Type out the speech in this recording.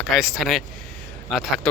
ফাঁকা স্থানে থাকতো।